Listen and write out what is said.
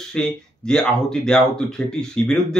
যে আহুতি দেওয়া হতো সেটি শিবের উদ্দেশ্যে।